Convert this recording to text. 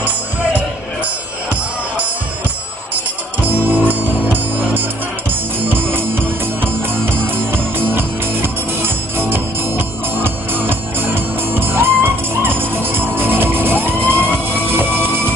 (no speech)